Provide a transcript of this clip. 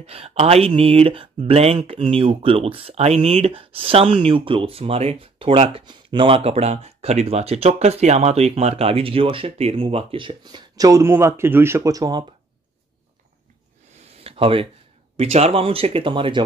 I need blank new clothes. I need some new clothes. મારે થોડાક નવા કપડાં ખરીદવા છે. ચોક્કસથી આમાં તો એક માર્ક આવી જ ગયો હશે. 13મું વાક્ય છે. 14મું વાક્ય જોઈ શકો છો આપ. હવે વિચારવાનું છે કે તમારે.